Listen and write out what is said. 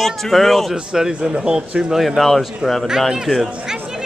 Farrell just said he's in the whole $2 million for having 9 kids.